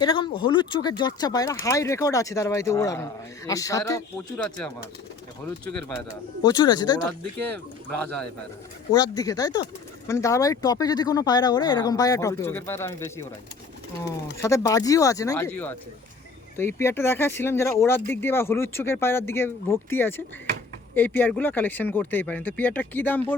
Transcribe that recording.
এরকম হলুদ চোখের জচ্চা পায়রা হাই রেকর্ড আছে তার বাড়িতে ওড়ানো। আর সাথে প্রচুর আছে আমার হলুদ চোখের পায়রা। প্রচুর আছে, তাই তো? ওড়ার দিকে রাজা এ পায়রা। ওড়ার দিকে, তাই তো? মানে তার বাড়ির টপে যদি কোনো পায়রা ওড়ে, এরকম পায়রা টপে হলুদ চোখের পায়রা আমি বেশি ওড়াই। ও, সাথে বাজিও আছে নাকি? বাজিও আছে। তো এই পেয়ারটা দেখাচ্ছিলাম, যারা ওড়ার দিক দিয়ে বা হলুদ চোখের পায়রার দিকে ভক্তি আছে, এই পেয়ারগুলো কালেকশন করতেই পারেন। তো পেয়ারটা কী দাম পড়বে?